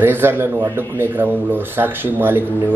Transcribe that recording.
రేజర్లను అడ్డుకునే క్రమంలో సాక్షి మాలిక్.